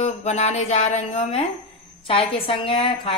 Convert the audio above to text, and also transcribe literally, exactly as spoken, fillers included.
बनाने जा रही हूँ मैं चाय के संग। खा।